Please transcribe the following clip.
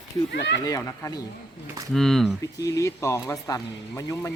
คืบแล้วก็แล้วนะคะนี่ พิธีรีตองว่าสั่นมายุ้มมา